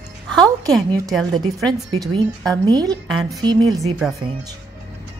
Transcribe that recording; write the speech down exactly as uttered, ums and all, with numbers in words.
How can you tell the difference between a male and female zebra finch?